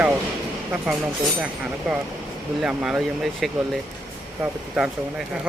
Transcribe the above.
นครพนมกับมุกดาหารแล้วก็บุรีรัมย์มาเรายังไม่ได้เช็ครถเลย ก็ไปติดตามชมกันได้ครับ